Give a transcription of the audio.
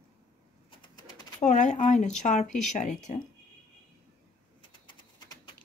Sonra aynı çarpı işareti.